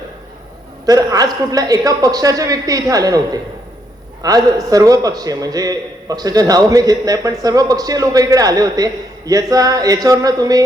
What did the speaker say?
तर आज कुठल्या एका पक्षाचे व्यक्ती इथे आले नव्हते. आज सर्व पक्षीय, म्हणजे पक्षाचे नाव मी घेत नाही, पण सर्व पक्षीय लोक इकडे आले होते. याच्यावरनं तुम्ही.